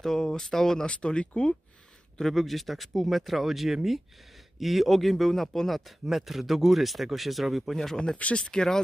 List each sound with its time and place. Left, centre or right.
0.0 s speech: centre
0.8 s speech: left
2.1 s speech: centre
6.0 s speech: centre
8.4 s speech: centre